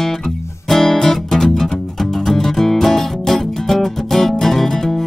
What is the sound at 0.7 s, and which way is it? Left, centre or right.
Music, centre.